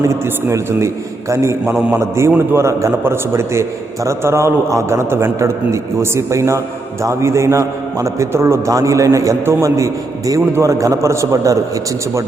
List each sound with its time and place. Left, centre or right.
0.0 s a man's voice: right